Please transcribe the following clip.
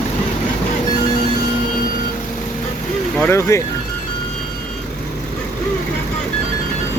มาเด้อลูกพี่